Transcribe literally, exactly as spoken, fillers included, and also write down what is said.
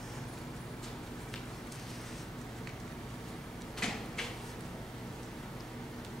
(no speech)